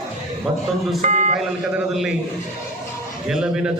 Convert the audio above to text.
ಮತ್ತೊಂದು ಸೆಮಿಫೈನಲ್ ಕದನದಲ್ಲಿ ಗೆಲುವಿನ.